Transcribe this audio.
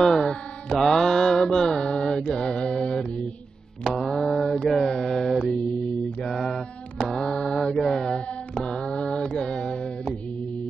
The మ గ రి మ గ రి గ మ గ మ గ రి.